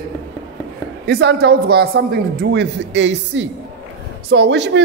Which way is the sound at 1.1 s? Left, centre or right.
Right.